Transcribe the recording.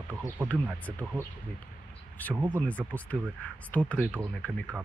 11 липня. Всього вони запустили 103 дрони камікадзе.